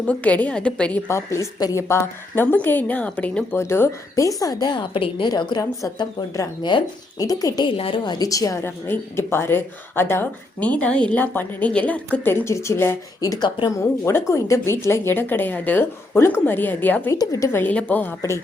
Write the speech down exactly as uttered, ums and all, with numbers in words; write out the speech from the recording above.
கிடையாது பெரியப்பா, ப்ளீஸ் பெரியப்பா நம்புங்க என்ன அப்படின்னு போது பேசாத அப்படின்னு ரகுராம் சத்தம் போடுறாங்க. இதுக்கிட்டே எல்லாரும் அதிர்ச்சி ஆகிறாங்க. இங்க பாரு, அதான் நீ தான் எல்லாம் பண்ணனு எல்லாருக்கும் தெரிஞ்சிருச்சுல, இதுக்கப்புறமும் உனக்கும் இந்த வீட்டில் இடம் கிடையாது, ஒழுங்கு மரியாதையா வீட்டை விட்டு வெளியில போ அப்படி.